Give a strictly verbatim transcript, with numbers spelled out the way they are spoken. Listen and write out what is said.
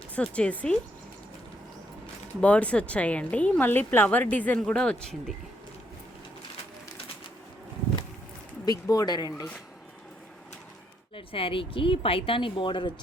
వచ్చేసి బర్డ్స్ వచ్చాయండి. మళ్ళీ ఫ్లవర్ డిజైన్ కూడా వచ్చింది. బిగ్ బోర్డర్ అండి. శారీకి పైథానీ బోర్డర్ వచ్చింది.